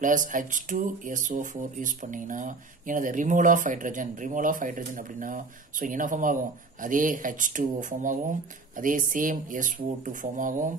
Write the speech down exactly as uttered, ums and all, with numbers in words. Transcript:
Plus H two S O four use பண்ணிங்கன்னா எனது removal of hydrogen removal of hydrogen அப்படின்னா so என்ன form ஆகும்? அதே ஹெச் டூ ஓ ஃபார்ம் ஆகும், அதே same SO two form ஆகும்.